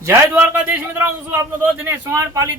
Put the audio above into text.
જય દ્વારકાધીશ મિત્રો, હું છું આપનો દોસ્ત દિનેશ ચૌહાણ. પાલી.